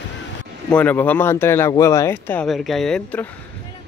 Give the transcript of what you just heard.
Bueno, pues vamos a entrar en la cueva esta a ver qué hay dentro.